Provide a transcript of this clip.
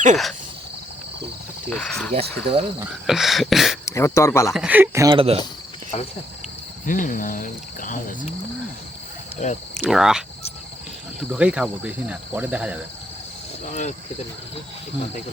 ঠিক আছে। গ্যাস খেতে পারো না? এবার তোর পালা। ক্যামেরাটা দাও। হুম, কাজ আছে। আহ। একটু ঢোকেই খাবো, বেশি না, পরে দেখা যাবে। খেতে না।